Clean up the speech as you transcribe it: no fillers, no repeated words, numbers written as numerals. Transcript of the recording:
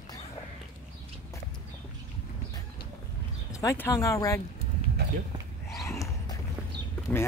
Is my tongue all red? Yep. Let me